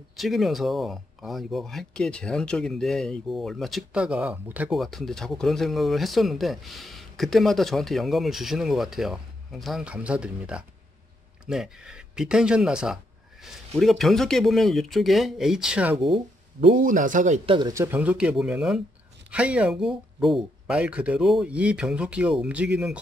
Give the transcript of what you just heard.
찍으면서 아, 이거 할 게 제한적인데 이거 얼마 찍다가 못할 것 같은데 자꾸 그런 생각을 했었는데 그때마다 저한테 영감을 주시는 것 같아요. 항상 감사드립니다. 네, 비텐션 나사. 우리가 변속기에 보면 이쪽에 H하고 로우 나사가 있다 그랬죠. 변속기에 보면은 하이하고 로우, 말 그대로 이 변속기가 움직이는